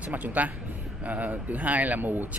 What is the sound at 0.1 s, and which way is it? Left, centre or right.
Speech, right.